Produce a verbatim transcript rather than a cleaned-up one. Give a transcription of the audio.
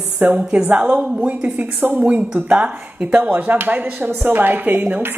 São que exalam muito e fixam muito, tá? Então, ó, já vai deixando seu like aí, não se